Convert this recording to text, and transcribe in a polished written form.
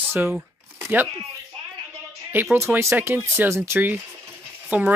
So, yep. April 22nd, 2003. From